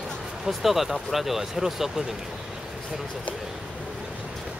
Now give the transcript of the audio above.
포스터가 다 부러져가 새로 썼거든요. 새로 썼어요.